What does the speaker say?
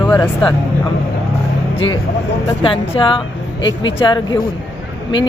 असतात जे, तर त्यांच्या एक विचार घेऊन मी.